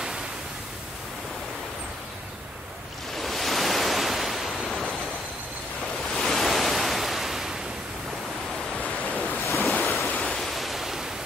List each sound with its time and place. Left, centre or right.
3.2 s waves: centre
6.1 s waves: centre
9.5 s waves: centre
9.8 s ocean: left
10.1 s pink noise: centre